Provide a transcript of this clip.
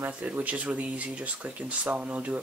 Method, which is really easy. Just click install and it'll do it.